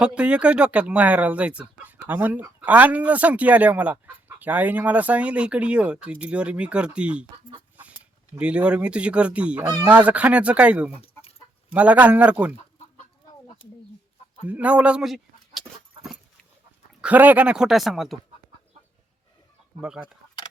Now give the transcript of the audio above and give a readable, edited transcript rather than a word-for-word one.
फक्त एकच डोक्यात, माहेराला जायचं. आणि मग आनंद सांगते आल्या मला की आईने मला सांगितलं इकडे ये, तुझी डिलिव्हरी मी करती, डिलिव्हरी मी तुझी करती. आणि माझं खाण्याचं काय ग मग? मला घालणार कोण? नवलाच. म्हणजे खरं आहे का नाही खोटं आहे सांग मला तू. बघ आता.